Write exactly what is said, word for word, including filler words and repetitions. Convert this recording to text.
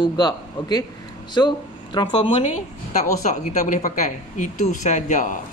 Juga. Okey. So transformer ni tak rosak, kita boleh pakai. Itu saja.